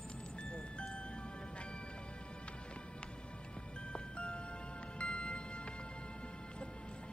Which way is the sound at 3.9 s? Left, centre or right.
Left.